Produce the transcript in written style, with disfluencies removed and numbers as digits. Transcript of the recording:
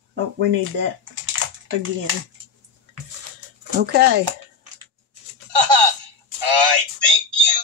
Oh, we need that again. Okay. I think you